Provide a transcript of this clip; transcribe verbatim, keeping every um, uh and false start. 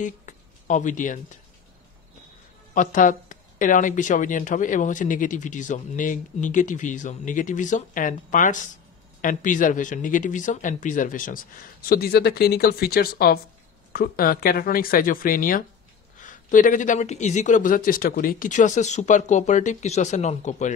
Obedient, অর্থাৎ এরা অনেক বেশি অবিডিয়েন্ট হবে এবং হচ্ছে negativism negativism negativism and parts and preservation, negativism and preservations. So these are the clinical features of catatonic schizophrenia. তো এটাকে যদি আমরা একটু ইজি করে বোঝার চেষ্টা করি, কিছু আছে সুপার কোঅপারেটিভ, কিছু আছে নন কোঅপারেটিভ।